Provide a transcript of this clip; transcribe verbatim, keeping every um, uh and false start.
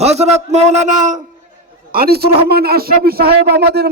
হযরত মাওলানা আনিসুর রহমান আশরাফি সাহেব আমাদের।